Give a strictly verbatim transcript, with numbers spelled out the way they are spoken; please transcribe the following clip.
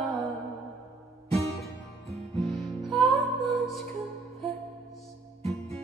I must confess.